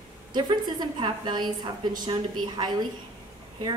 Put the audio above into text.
Differences in PAP values have been shown to be highly